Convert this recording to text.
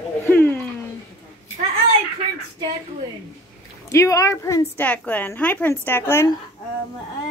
I like Prince Declan. You are Prince Declan. Hi, Prince Declan.